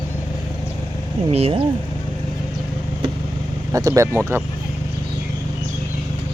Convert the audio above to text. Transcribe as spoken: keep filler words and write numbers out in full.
ไม่มีนะ น่าจะแบตหมดครับ